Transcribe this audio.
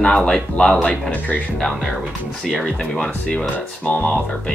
Not a lot of light penetration down there. We can see everything we want to see, whether that's smallmouth or